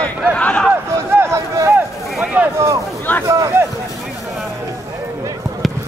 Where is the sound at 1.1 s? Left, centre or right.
Right.